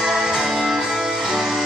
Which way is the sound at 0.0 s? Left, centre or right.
Centre.